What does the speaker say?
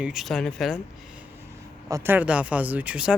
3 tane falan atar daha fazla uçursam.